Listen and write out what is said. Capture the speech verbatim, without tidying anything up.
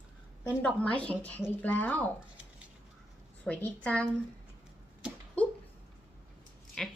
เป็นดอกไม้แข็งๆอีกแล้ว สวยดีจัง อุ๊บ